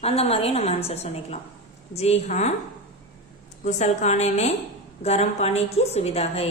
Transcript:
அந்த மாதிரியும் நம்ம ஆன்சர் சொல்லிக்கலாம். ஜி ஹான், குசல்கானே மே கரம் பானி கி சுவிதா ஹை.